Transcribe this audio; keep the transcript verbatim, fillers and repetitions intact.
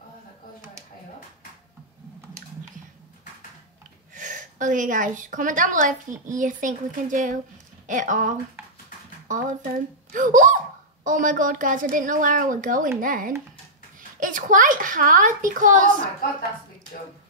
Oh, that goes right high up. Okay, guys, comment down below if you, you think we can do it all. All of them. Ooh! Oh my god, guys, I didn't know where I was going then. It's quite hard because... Oh my god, that's a big jump.